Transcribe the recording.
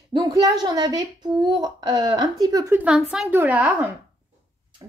Donc là, j'en avais pour un petit peu plus de 25 $.